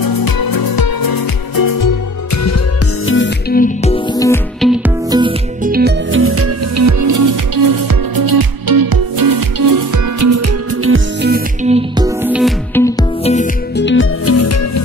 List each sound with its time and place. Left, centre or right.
0.0 s music: left
3.1 s music: left; by 4.9 s centre
5.1 s music: centre
5.7 s music: right
12.2 s music: centre; by 14.7 s left